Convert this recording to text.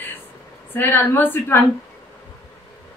Sir, almost 20.